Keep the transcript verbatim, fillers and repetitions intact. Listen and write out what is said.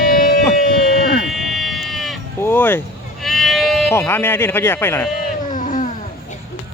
โอ้ย ห้องหาแม่ที่เขาแยกไปแล้วนะ